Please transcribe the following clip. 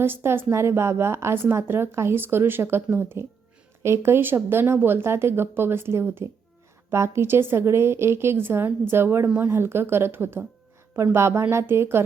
असणारे बाबा आज मात्र काहीच करू शकत नव्हते. एकही शब्द न बोलता ते गप्प बसले होते. बाकीचे सगळे एक एक जण जवळ मन हलकं करत होतं, पण बाबांना ते.